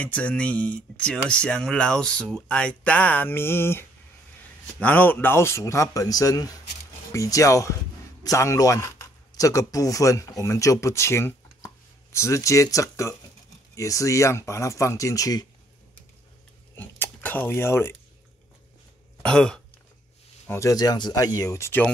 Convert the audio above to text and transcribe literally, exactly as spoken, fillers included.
着你就像老鼠爱大米。然后老鼠它本身比较脏乱，这个部分我们就不清，直接这个也是一样，把它放进去。靠腰嘞，好，哦，就这样子啊，有这种。